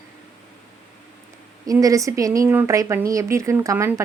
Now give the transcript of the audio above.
இந்த ரெசிபியை நீங்களும் ட்ரை பண்ணி எப்படி இருக்குன்னு கமெண்ட்.